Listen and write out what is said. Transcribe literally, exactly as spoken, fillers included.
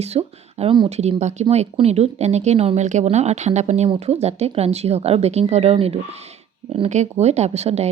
দিছোঁ আৰু মুঠি দিম। বাকী মই একো নিদিওঁ, এনেকেই নৰ্মেলকৈ বনাওঁ আৰু ঠাণ্ডা পানীয়ে মুঠো যাতে ক্ৰাঞ্চি হওক, আৰু বেকিং পাউডাৰো নিদিওঁ। এনেকৈ গৈ তাৰপিছত ডাইৰেক্ট।